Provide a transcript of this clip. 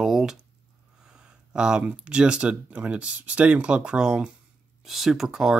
Gold. I mean, it's Stadium Club Chrome, super card.